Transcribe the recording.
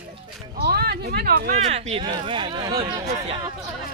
อ๋อ ที่มันออกมา ปีนมา เออ เสีย